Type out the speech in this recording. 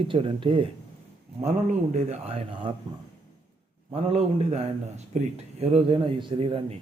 ఇచ్చాడంటే మనలో ఉండేది ఆయన ఆత్మ, మనలో ఉండేది ఆయన స్పిరిట్. ఏ రోజైనా ఈ శరీరాన్ని.